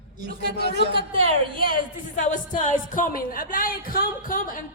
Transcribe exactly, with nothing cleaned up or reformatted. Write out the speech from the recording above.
Look at there, look at there. Yes, this is our star is coming. Ablaye, come, come and.